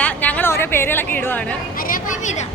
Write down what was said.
ഞങ്ങൾ ഓരോ പേരുകളൊക്കെ ഇടുവാണ്.